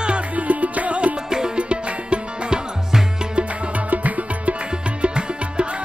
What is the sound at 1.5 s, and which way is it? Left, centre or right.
Music, right.